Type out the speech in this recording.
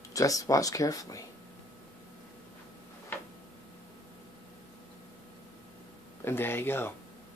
Just watch carefully. And there you go.